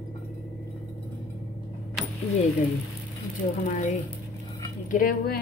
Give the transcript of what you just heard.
ये गई जो हमारे गिरे हुए हैं।